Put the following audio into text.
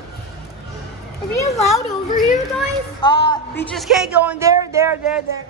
Are we allowed over here, guys? We just can't go in there, there, there, there.